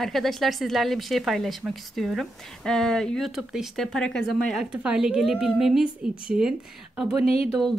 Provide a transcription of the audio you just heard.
Arkadaşlar, sizlerle bir şey paylaşmak istiyorum. YouTube'da işte para kazanmaya aktif hale gelebilmemiz için aboneyi doldur.